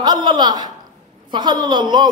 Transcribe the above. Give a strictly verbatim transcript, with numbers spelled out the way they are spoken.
Fahallala Allah.